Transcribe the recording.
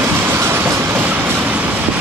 (no speech)